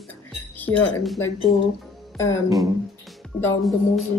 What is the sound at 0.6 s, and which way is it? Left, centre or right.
Speech, centre.